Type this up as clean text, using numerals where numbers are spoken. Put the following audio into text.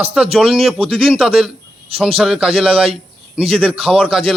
রাস্তার জল নিয়ে প্রতিদিন তাদের সংসারের কাজে লাগায়, নিজেদের খাওয়ার কাজে।